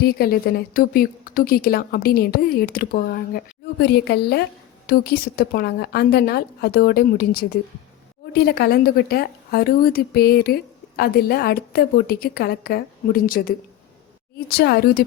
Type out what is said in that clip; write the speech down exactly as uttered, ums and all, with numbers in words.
பெரிய கல் தானே, தூப்பி தூக்கிக்கலாம் அப்படின்னு என்று எடுத்துகிட்டு போவாங்க. இவ்வளோ பெரிய கல்லை தூக்கி சுற்ற போனாங்க. அந்த நாள் அதோடு முடிஞ்சது. போட்டியில் கலந்துக்கிட்ட அறுபது பேர் அதில் அடுத்த போட்டிக்கு கலக்க முடிஞ்சது. ஜெயிச்ச அறுபது.